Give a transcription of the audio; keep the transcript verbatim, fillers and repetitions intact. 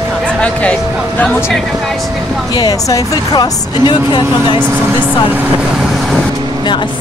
Okay. Yeah, so if we cross, Nieuwerkerk aan de IJssel is on this side of the river. Now, I